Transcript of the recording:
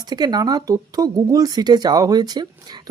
থেকে নানা তথ্য গুগল শিটে চাওয়া হয়েছে। তো।